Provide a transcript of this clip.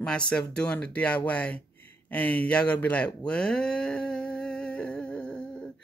Myself doing the DIY, and y'all gonna be like, what?